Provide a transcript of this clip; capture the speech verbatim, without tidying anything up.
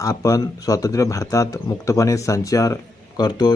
आपण स्वातंत्र्य भारतात मुक्तपणे संचार करतो.